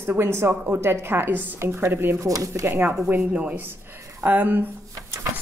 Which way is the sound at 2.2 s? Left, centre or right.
Right.